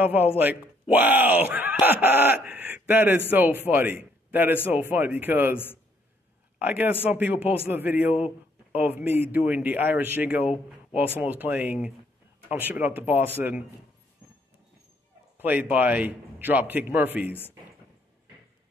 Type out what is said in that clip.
I was like, wow, that is so funny. That is so funny because I guess some people posted a video of me doing the Irish jingle while someone was playing I'm Shipping Out to Boston, played by Dropkick Murphys.